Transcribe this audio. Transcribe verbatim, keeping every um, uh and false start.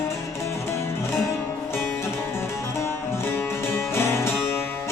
(no speech)